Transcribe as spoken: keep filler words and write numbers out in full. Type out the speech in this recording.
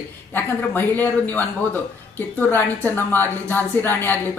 ಯಾಕಂದ್ರೆ ಮಹಿಳೆಯರು ನೀವು ಅನ್ಬಹುದು, ಕಿತ್ತೂರು ರಾಣಿ ಚೆನ್ನಮ್ಮ ಆಗ್ಲಿ, ಝಾನ್ಸಿ ರಾಣಿ ಆಗ್ಲಿ.